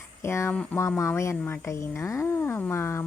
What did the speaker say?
మా మామయ్య అనమాట ఈయన. మా.